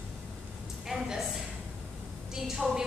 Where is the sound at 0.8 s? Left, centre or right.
Centre.